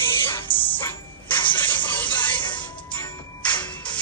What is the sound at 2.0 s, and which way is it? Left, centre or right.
Music, centre.